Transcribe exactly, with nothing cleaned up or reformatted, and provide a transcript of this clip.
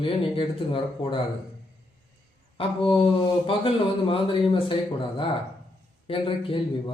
நீங்கள் எடுத்துன்னு வரக்கூடாது. அப்போது பகலில் வந்து மாந்திரிகமாக செய்யக்கூடாதா என்ற கேள்வி.